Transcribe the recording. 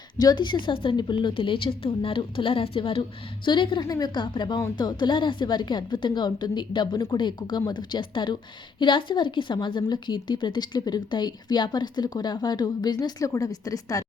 జ్యోతిష శాస్త్ర నిపుణులు తెలియజేస్తూ ఉన్నారు. తులారాశి వారు సూర్యగ్రహణం యొక్క ప్రభావంతో తులారాశి వారికి అద్భుతంగా ఉంటుంది. డబ్బును కూడా ఎక్కువగా మదుపు చేస్తారు. ఈ రాశి వారికి సమాజంలో కీర్తి ప్రతిష్టలు పెరుగుతాయి. వ్యాపారస్తులు కూడా వారు బిజినెస్లో కూడా విస్తరిస్తారు.